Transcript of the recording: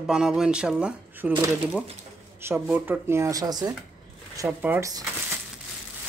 বানাবো ইনশাল্লাহ, শুরু করে দিব। সব বোর্ড টোট নিয়ে আসা আছে, সব পার্টস।